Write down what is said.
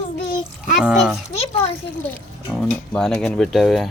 అవును, బాగానే కనిపెట్టావే.